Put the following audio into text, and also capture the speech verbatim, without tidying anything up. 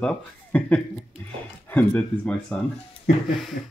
Up. And that is my son.